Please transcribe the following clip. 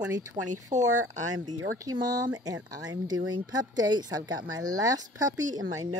2024. I'm the Yorkie Mom and I'm doing Pupdates. I've got my last puppy in my No